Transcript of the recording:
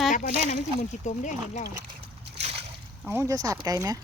จับเอาได้นะมันสิหมุนขี้ตมเด้อเห็นแล้ว เอาจะสาดไก่ไหม